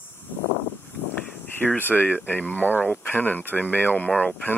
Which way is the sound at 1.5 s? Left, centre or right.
Left.